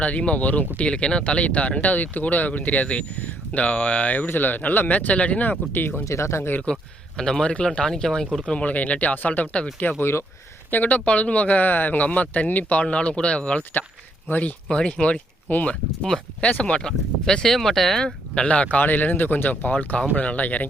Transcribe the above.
அதிகமாக வரும் குட்டிகளுக்கு. ஏன்னா தலையத்தா ரெண்டாவது ஈத்து கூட அப்படின்னு தெரியாது. இந்த எப்படி சொல்ல, நல்லா மேட்ச் இல்லாட்டினா குட்டி கொஞ்சம் இதாக தாங்க இருக்கும். அந்த மாதிரிக்கெல்லாம் டானிக்கை வாங்கி கொடுக்கணும் போலங்க. இல்லாட்டி அசால்ட்டை விட்டால் வெட்டியாக போயிடும். என்கிட்ட பழுதுமாக இவங்க அம்மா தண்ணி பால்னாலும் கூட வளர்த்துட்டா. வாடி வாடி வாடி, ஊமை ஊமை, பேச மாட்டான், பேசவே மாட்டேன். நல்லா காலையிலேருந்து கொஞ்சம் பால் காம்பில் நல்லா இறங்கி.